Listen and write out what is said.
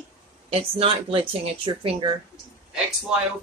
It's not glitching. It's your finger. XYO.